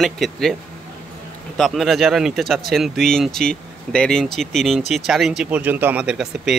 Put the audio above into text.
অনেক ক্ষেত্রে। তো আপনারা যারা নিতে চাচ্ছেন 2 ইঞ্চি, 1.5 ইঞ্চি, 3 ইঞ্চি, 4 ইঞ্চি পর্যন্ত আমাদের কাছে পেয়ে।